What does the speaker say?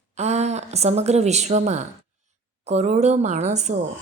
આ સમગ્ર વિશ્વમાં કરોડો માણસો.